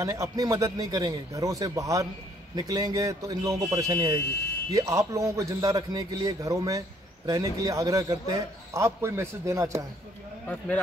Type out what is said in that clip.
अपनी मदद नहीं करेंगे, घरों से बाहर निकलेंगे तो इन लोगों को परेशानी आएगी। ये आप लोगों को जिंदा रखने के लिए, घरों में रहने के लिए आग्रह करते हैं। आप कोई मैसेज देना चाहें? बस मेरा।